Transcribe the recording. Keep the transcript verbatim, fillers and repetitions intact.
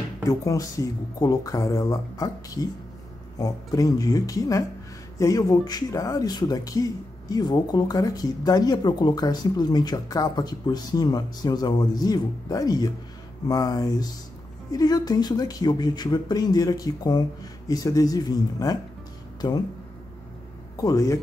Eu consigo colocar ela aqui, ó, prendi aqui, né? E aí eu vou tirar isso daqui e vou colocar aqui. Daria pra eu colocar simplesmente a capa aqui por cima sem usar o adesivo? Daria, mas ele já tem isso daqui. O objetivo é prender aqui com esse adesivinho, né? Então, colei aqui.